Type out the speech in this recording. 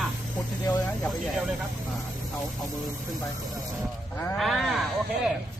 ขุดทีเดียวนะอย่าไป ทีเดียวเลยครับ เอามือขึ้นไป โอเค